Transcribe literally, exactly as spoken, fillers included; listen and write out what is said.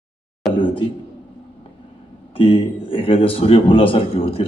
आली होती. ती एखाद्या सूर्यफुलासारखी होती.